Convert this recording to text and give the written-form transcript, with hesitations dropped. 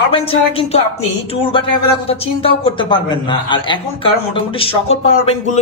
Power bank ছাড়া কিন্তু আপনি ট্যুর বা ট্রাভেলের কথা চিন্তাও করতে পারবেন না। আর এখনকার মোটামুটি সকল পাওয়ার ব্যাংক গুলো।